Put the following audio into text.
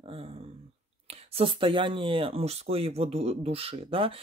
состояние мужской его души, да.